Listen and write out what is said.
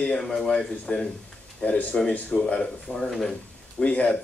My wife has had a swimming school out at the farm, and we had